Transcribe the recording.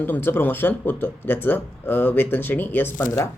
तुमचं प्रमोशन होतं, ज्याचं वेतन श्रेणी S15.